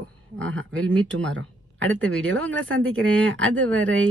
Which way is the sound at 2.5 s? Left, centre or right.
Right.